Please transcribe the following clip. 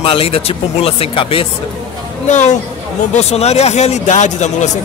Uma lenda tipo mula sem cabeça? Não, o Bolsonaro é a realidade da mula sem